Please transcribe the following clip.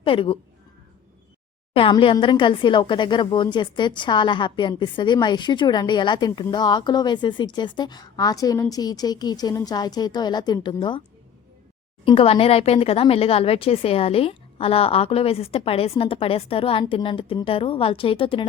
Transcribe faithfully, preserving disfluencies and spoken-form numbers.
పెరుగు. ఫ్యామిలీ అందరం కలిసి ఇలా ఒక దగ్గర భోజనం చేస్తే చాలా హ్యాపీ అనిపిస్తుంది. మా యశు చూడండి ఎలా తింటుందో. ఆకులో వేసేసి ఇచ్చేస్తే ఆ చేయి నుంచి ఈ చేయికి, ఈ చేయి నుంచి ఆ చేయితో ఎలా తింటుందో. ఇంకా వన్ ఇయర్ అయిపోయింది కదా, మెల్లిగా అలవాటు చేసేయాలి. అలా ఆకులో వేసేస్తే పడేసినంత పడేస్తారు అండ్ తిన్నంత తింటారు. వాళ్ళ చేయితో తినడం.